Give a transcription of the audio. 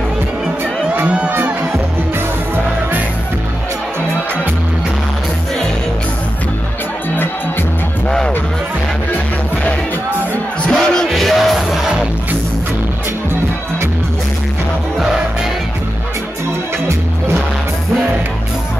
It's gonna be alright.